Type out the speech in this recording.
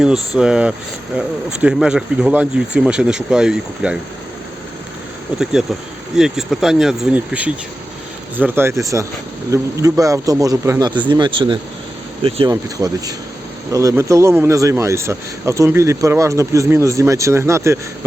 В тих межах під Голландію ці машини шукаю і купляю. Отаке то. Є якісь питання, дзвоніть, пишіть, звертайтеся. Любе авто можу пригнати з Німеччини, яке вам підходить. Але металоломом не займаюся. Автомобілі переважно плюс-мінус з Німеччини гнати.